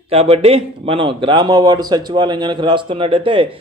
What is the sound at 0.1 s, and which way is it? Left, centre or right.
A man's voice, right.